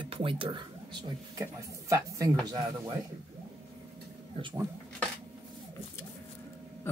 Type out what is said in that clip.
Pointer, so I get my fat fingers out of the way. Here's one.